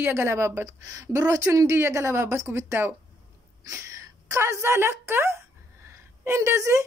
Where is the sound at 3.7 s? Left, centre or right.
Right.